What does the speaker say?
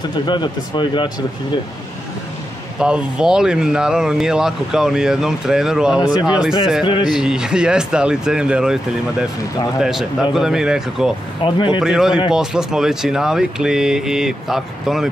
Da gledate svoje igrače dok igraju? Pa volim, naravno nije lako kao ni jednom treneru, ali se jeste, ali cenim da je roditeljima definitivno teže. Tako da mi nekako po prirodi posla smo već i navikli i tako, to nam je.